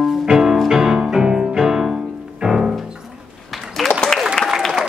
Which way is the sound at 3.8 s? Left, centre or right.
Centre.